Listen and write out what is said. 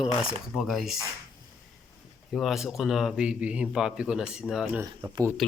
Yung aso ko pa, guys. Yung aso ko na baby, yung puppy ko na naputol.